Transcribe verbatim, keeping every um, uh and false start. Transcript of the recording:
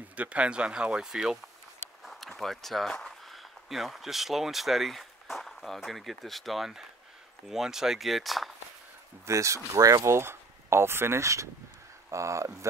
Depends on how I feel. But, uh, you know, just slow and steady. Uh, gonna get this done. Once I get this gravel all finished, uh,